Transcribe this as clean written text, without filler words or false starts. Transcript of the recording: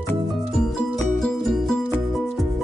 (no speech)